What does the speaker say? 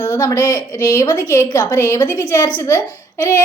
നമ്മുടെ രേവതി കേക്ക്. അപ്പൊ രേവതി വിചാരിച്ചത്.